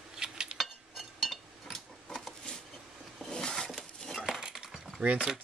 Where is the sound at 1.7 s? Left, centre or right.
Centre.